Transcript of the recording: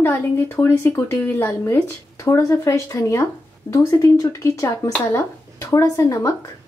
डालेंगे थोड़ी सी कुटी हुई लाल मिर्च, थोड़ा सा फ्रेश धनिया, 2 से 3 चुटकी चाट मसाला, थोड़ा सा नमक।